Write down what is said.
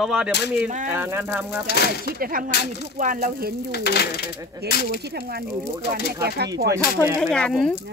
เดี๋ยวไม่มีงานทำครับ ใช่ชิดจะทำงานอยู่ทุกวันเราเห็นอยู่ เห็นอยู่ว่าชิดทำงานอยู่ทุกวันให้แกพักผ่อน ขอบคุณขยัน